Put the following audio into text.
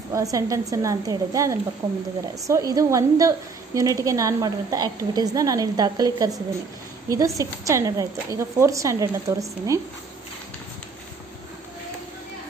ಸೆಂಟೆನ್ಸನ್ನು ಅಂತ ಹೇಳಿದ್ದೆ, ಅದನ್ನು ಬರ್ಕೊಂಬಂದಿದ್ದಾರೆ. ಸೊ ಇದು ಒಂದು ಯೂನಿಟ್ಗೆ ನಾನು ಮಾಡಿರುವಂಥ ಆ್ಯಕ್ಟಿವಿಟೀಸ್ನ ನಾನು ಇಲ್ಲಿ ದಾಖಲೀಕರಿಸಿದ್ದೀನಿ. ಇದು ಸಿಕ್ಸ್ತ್ ಸ್ಟ್ಯಾಂಡರ್ಡ್ ಆಯಿತು. ಈಗ ಫೋರ್ತ್ ಸ್ಟ್ಯಾಂಡರ್ಡ್ನ ತೋರಿಸ್ತೀನಿ.